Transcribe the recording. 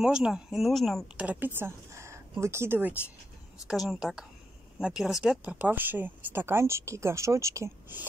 Можно и нужно торопиться выкидывать, скажем так, на первый взгляд пропавшие стаканчики, горшочки.